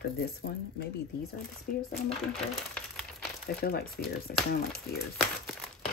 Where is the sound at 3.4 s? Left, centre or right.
Left.